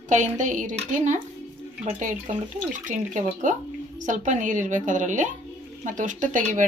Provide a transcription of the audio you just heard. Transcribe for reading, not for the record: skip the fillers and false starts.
ಕೈಯಿಂದ ಈ ರೀತಿನ ಬಟ್ಟೆ ಇಟ್ಕೊಂಡ್ಬಿಟ್ಟು ಇಷ್ಟು ಹಿಂಡ್ಕೋಬೇಕು. ಸ್ವಲ್ಪ ನೀರು ಇರ್ಬೇಕು ಅದರಲ್ಲಿ, ಮತ್ತು ಅಷ್ಟು ತೆಗಿಬೇಡ.